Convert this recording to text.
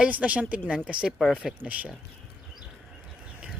Ayos na siyang tignan kasi perfect na siya.